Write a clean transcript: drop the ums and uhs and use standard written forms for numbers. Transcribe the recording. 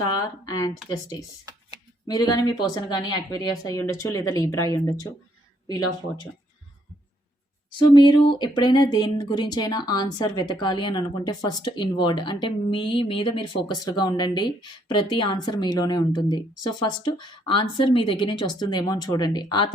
Star and justice. మీరు కానీ మీ person కానీ అక్వేరియస్ అయ్యి ఉండొచ్చు, లేదా లీబ్రా అయ్యి ఉండొచ్చు. Wheel of fortune. So మీరు ఎప్పుడైనా దేని గురించి అయినా ఆన్సర్ వెతకాలి అని అనుకుంటే ఫస్ట్ ఇన్వర్డ్, అంటే మీ మీద మీరు ఫోకస్డ్గా ఉండండి. ప్రతి ఆన్సర్ మీలోనే ఉంటుంది. So first answer మీ దగ్గర నుంచి వస్తుందేమో అని చూడండి. ఆ